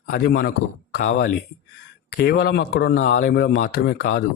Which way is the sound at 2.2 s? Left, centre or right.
Left.